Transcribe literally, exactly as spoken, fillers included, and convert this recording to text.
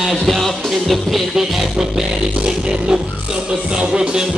Y'all independent acrobatics, make that loop somersault. Remember.